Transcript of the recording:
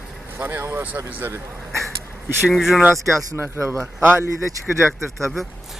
Tanıyan varsa bizleri. İşin gücün rast gelsin akraba. Haliyle çıkacaktır tabi.